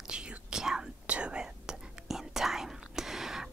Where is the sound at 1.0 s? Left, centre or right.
Right.